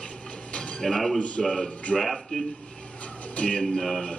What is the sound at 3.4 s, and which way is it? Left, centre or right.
Speech, left.